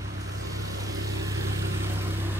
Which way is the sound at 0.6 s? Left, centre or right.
Right.